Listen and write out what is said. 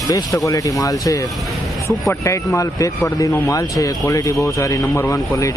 Best quality માલ છે, super tight માલ, પેક પડદીનો માલ છે. ક્વોલિટી બહુ સારી, નંબર 1 ક્વોલિટી.